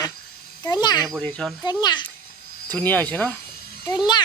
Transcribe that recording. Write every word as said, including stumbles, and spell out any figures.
ধুনীয়া বঢ়িয়াচোন, ধুনীয়া হৈছে ন? ধুনীয়া।